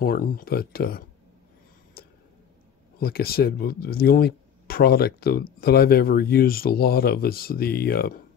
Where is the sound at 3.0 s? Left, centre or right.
Left.